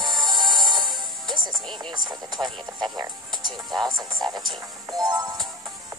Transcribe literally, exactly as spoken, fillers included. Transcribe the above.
This is me news for the twentieth of February, two thousand seventeen.